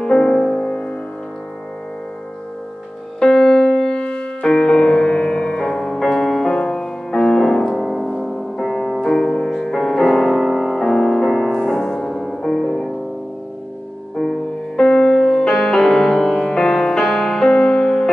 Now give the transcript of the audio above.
(no speech)